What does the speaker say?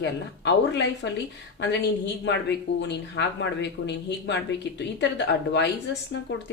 ಅಲ್ಲ, ಅವ್ರ ಲೈಫಲ್ಲಿ ಅಂದರೆ ನೀನು ಹೀಗೆ ಮಾಡಬೇಕು, ನೀನು ಹಾಗೆ ಮಾಡಬೇಕು, ನೀನು ಹೀಗೆ ಮಾಡಬೇಕಿತ್ತು, ಈ ಥರದ ಅಡ್ವೈಸಸ್ನ.